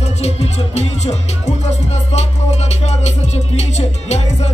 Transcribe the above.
Će piće piće, kucaš mi na staklo da kaže se će piće, ja iza.